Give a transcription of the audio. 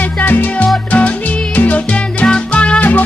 Pensar que otro niño tendrá pavo.